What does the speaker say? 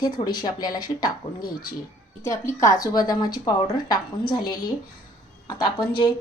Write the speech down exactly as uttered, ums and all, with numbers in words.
इथे थोडीशी आपल्याला अशी टाकून घ्यायची आहे. इथे आपली काजू बदामाची पावडर टाकून झालेली आहे. आता आपण जे